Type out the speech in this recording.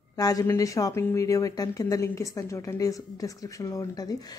Rajahmundry shopping video పెట్టాను, కింద link ఇస్తాను చూడండి, డిస్క్రిప్షన్లో ఉంటుంది.